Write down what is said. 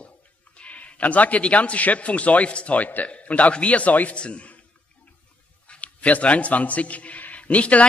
Dann sagt er, die ganze Schöpfung seufzt heute und auch wir seufzen. Vers 23. Nicht allein